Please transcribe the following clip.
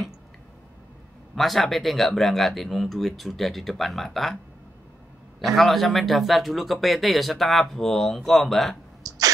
Masa PT nggak berangkatin, wong duit sudah di depan mata? Lah, kalau sampean daftar dulu ke PT ya setengah bongko, Mbak.